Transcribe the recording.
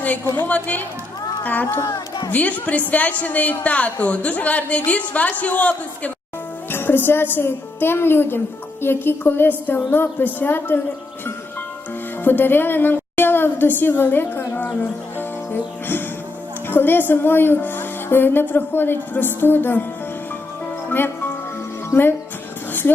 Кому, Матвій? Тату. Вірш присвячений тату. Дуже гарний вірш, ваші оплески. Присвячений тим людям, які колись давно присвятили, подарили нам сила в душі велика рана. Коли зимою не проходить простуда, ми.